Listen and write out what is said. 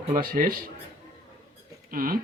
খোলা শেষ।